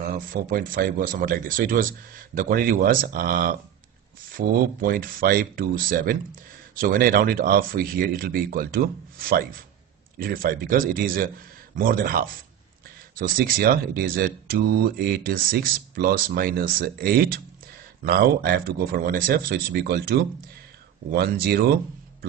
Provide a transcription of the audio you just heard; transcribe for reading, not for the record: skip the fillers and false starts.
4.5 or somewhat like this. So it was, the quantity was 4.527. So when I round it off here, it will be equal to 5. It will be 5 because it is more than half. So 6 here, it is 286 plus minus 8. Now I have to go for 1 SF, so it should be equal to 10.